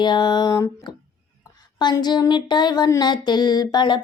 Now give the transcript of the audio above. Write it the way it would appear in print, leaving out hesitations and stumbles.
பஞ்சு மிட்டாய் வண்ணத்தில் பல.